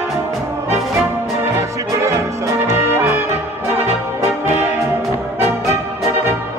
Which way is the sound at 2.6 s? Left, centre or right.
Right.